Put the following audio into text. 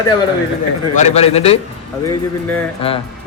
പറ പറ, എന്നിട്ട്? അത് കഴിഞ്ഞ് പിന്നെ.